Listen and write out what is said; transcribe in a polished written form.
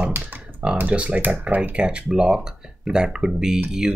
Just like a try catch block that could be used.